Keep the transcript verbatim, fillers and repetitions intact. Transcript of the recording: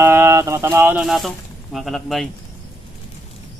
Uh, tama-tama lang nato mga kalakbay.